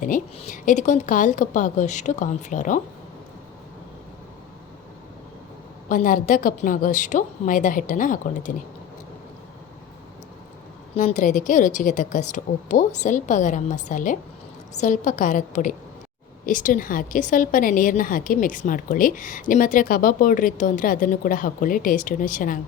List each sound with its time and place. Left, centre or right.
0.0 s a woman's voice: left
5.9 s a woman's voice: left
10.9 s a woman's voice: left